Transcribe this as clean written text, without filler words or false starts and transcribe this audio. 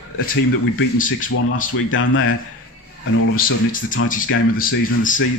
A team that we'd beaten 6-1 last week down there, and all of a sudden it's the tightest game of the season, and the